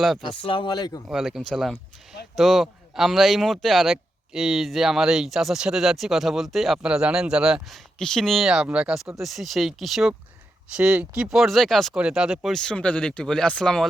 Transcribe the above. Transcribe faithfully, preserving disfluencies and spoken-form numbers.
আল্লাহ হাফেজ। আসসালামু আলাইকুম। ওয়ালাইকুম সালাম। তো আমরা এই মুহূর্তে আর এক এই যে আমার এই চাচার সাথে যাচ্ছি কথা বলতে। আপনারা জানেন যারা কৃষি নিয়ে আমরা কাজ করতেছি, সেই কৃষক সে কি পর্যায়ে কাজ করে, তাদের পরিশ্রমটা যদি একটু বলি। আসসালামু।